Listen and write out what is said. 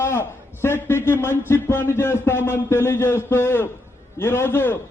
శక్తికి మంచి పని చేస్తామని తెలియజేస్తూ ఈరోజు.